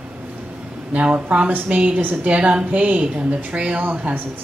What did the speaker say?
Now a promise made is a debt unpaid, and the trail has its